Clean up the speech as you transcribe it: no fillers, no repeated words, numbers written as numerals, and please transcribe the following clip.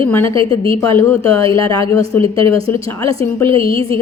మనకైతే దీపాలు ఇలా రాగి వస్తువులు, ఇత్తడి వస్తువులు చాలా సింపుల్గా ఈజీగా.